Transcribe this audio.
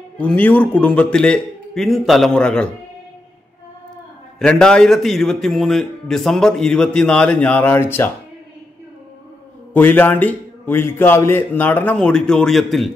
കുന്നിയൂർ കുടുംബത്തിലെ പിൻതലമുറകൾ 2023 ഡിസംബർ 24 ഞായറാഴ്ച കൊയിലാണ്ടി പൊയിൽക്കാവിലെ നടനം ഓഡിറ്റോറിയത്തിൽ